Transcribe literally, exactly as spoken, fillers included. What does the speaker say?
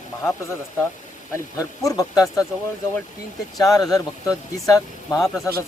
महाप्रसाद आसता आनी भरपूर भक्त आसता. जवळ जवळ तीन ते चार हजार भक्त दिसाक महाप्रसादाचो.